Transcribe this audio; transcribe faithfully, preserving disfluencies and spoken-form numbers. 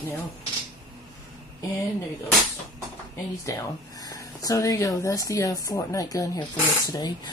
Now, and there he goes. And he's down. So there you go. That's the uh, Fortnite gun here for us today.